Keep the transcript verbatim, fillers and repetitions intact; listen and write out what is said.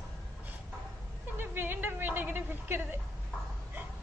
എന്നെ വീണ്ടും വീണ്ടും ഇങ്ങനെ വിളിക്കരുത്.